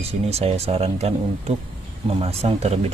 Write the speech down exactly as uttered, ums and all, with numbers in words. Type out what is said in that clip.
Di sini saya sarankan untuk memasang terlebih.